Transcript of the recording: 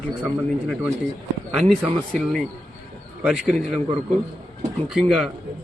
సంబంధించినటువంటి అన్ని సమస్యల్ని పరిష్కరించడం కొరకు ముఖ్యంగా.